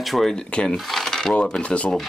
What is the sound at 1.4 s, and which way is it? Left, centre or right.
Speech, left.